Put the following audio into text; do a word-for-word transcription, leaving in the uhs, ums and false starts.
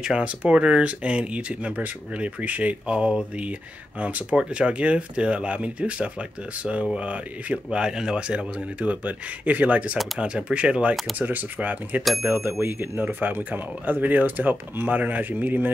Patreon supporters and YouTube members. Really appreciate all the um, support that y'all give to allow me to do stuff like this. So uh, if you, well, I know I said I wasn't gonna do it, but if you like this type of content, appreciate a like, consider subscribing, hit that bell. That way you get notified when we come out with other videos to help modernize your media.